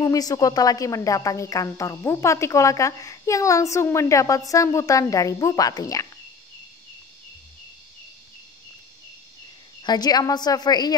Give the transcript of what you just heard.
Bumi Sukotalaki mendatangi kantor Bupati Kolaka yang langsung mendapat sambutan dari bupatinya. Haji Ahmad Syafi'i.